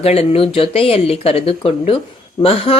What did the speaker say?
ಗಳನ್ನು ಜೊತೆಯಲ್ಲಿ ಕರೆದುಕೊಂಡು ಮಹಾ.